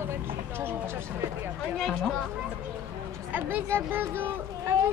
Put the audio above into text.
Áno. Aby.